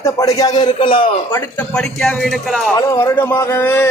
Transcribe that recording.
படுக்கையாக இருக்கலாம். படுத்த படுக்கையாக இருக்கலாம். பல வருடமாகவே.